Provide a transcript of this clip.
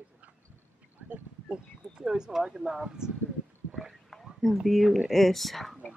The view is